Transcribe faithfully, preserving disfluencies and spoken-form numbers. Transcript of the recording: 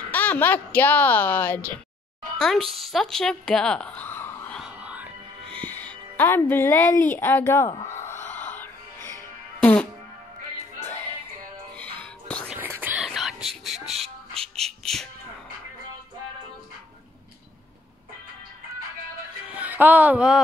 I'm a god. I'm such a god. I'm really a god. Oh,